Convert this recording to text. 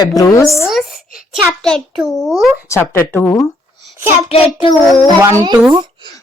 Hebrews chapter 2. Chapter 2. Chapter 2. 1 to.